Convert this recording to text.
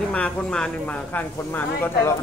ที่มาคนมานี่มาข้างคนมามันก็ทะเลาะกัน